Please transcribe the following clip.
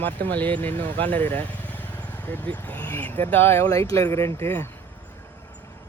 மரத்து மேலே ஏறி நின்று உட்காந்துருக்கிறேன். தெரியுதா எவ்வளோ ஹைட்டில் இருக்கிறேன்ட்டு?